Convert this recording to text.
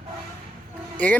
এখানে।